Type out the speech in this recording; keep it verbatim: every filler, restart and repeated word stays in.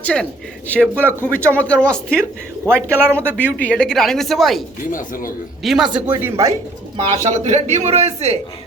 পাচ্ছেন শেপগুলো খুবই চমৎকার, অস্থির, হোয়াইট কালারের মধ্যে বিউটি। এটা কি রানিং হয়েছে ভাই? ডিম আছে লগে। ডিম আছে? কই ডিম ভাই? মাশাআল্লাহ, দুইটা ডিমও রয়েছে।